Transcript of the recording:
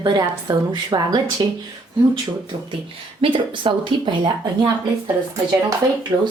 પર આપ સૌનું સ્વાગત છે. હું છું તૃપ્તિ. મિત્રો, સૌથી પહેલાં અહીંયા આપણે સરસ મજાનો વેટ લોસ.